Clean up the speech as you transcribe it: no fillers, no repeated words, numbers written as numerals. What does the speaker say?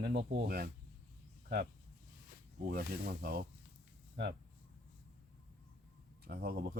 แม่นบ่ปู่ แม่น ครับ ปู่อยากเห็นของเขา ครับ แล้วเขาก็บ่เค